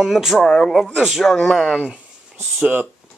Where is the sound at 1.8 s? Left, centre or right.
Right.